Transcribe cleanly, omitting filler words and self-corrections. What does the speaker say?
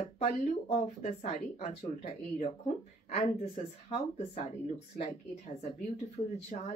Pallu of the sari, আঁচলটা এইরকম, and this is how the sari looks like. It has a beautiful jal.